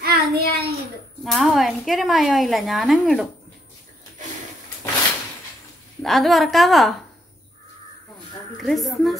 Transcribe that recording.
എനിക്കൊരു മയോ ഇല്ല, ഞാനങ്ങിടും. അത് വറക്കാവോ? ക്രിസ്മസ്.